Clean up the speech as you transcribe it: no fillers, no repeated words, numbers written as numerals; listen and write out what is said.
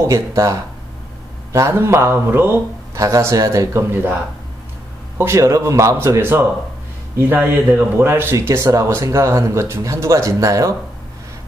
해보겠다 라는 마음으로 다가서야 될 겁니다. 혹시 여러분 마음속에서 이 나이에 내가 뭘 할 수 있겠어 라고 생각하는 것 중에 한두 가지 있나요?